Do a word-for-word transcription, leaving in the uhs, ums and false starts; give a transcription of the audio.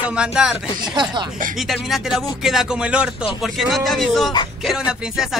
Mandar. Y terminaste la búsqueda como el orto, porque no te avisó que era una princesa.